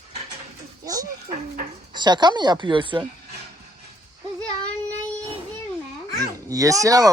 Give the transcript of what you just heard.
İstiyor musun? Şaka mı yapıyorsun? Kızı anne yedirme. Yesin ama.